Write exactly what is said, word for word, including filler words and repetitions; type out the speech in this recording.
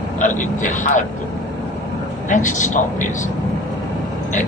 Al Ittihad. Next stop is.